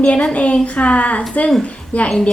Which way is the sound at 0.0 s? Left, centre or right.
Left.